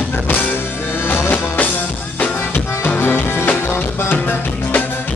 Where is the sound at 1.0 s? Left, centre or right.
Left.